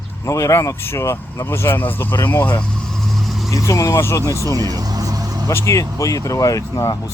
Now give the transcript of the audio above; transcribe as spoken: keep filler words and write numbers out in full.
Новий ранок, що наближає нас до перемоги, і в цьому нема жодних сумнівів. Важкі бої тривають на